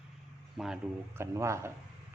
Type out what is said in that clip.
มาดูกันว่า